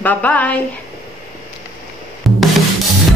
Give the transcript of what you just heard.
Bye-bye!